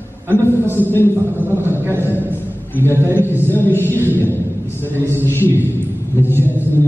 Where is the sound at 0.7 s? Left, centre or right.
Left.